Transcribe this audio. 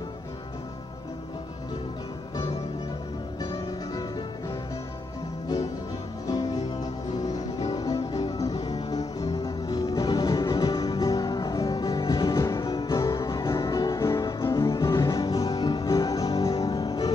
(no speech)